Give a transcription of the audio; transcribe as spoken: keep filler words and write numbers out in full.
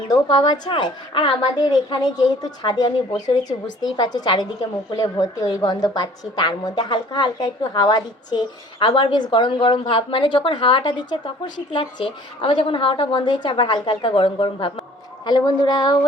গন্ধও পাওয়া যায়। আর আমাদের এখানে যেহেতু ছাদে আমি বসে রয়েছি, বুঝতেই পারছো চারিদিকে মুকুলে ভর্তি, ওই গন্ধ পাচ্ছি। তার মধ্যে হালকা হালকা একটু হাওয়া দিচ্ছে, আবার বেশ গরম গরম ভাব, মানে যখন হাওয়াটা দিচ্ছে তখন শীত লাগছে, আবার যখন হাওয়াটা বন্ধ হয়েছে আবার হালকা হালকা গরম গরম ভাব। হ্যালো বন্ধুরা।